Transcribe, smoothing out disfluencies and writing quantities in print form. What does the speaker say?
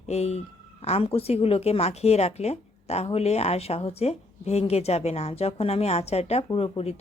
এই আমকুচিগুলোকে মাখিয়ে রাখলে তাহলে আর সহজে ভেঙে যাবে না যখন আমি আচারটা পুরোপুরি।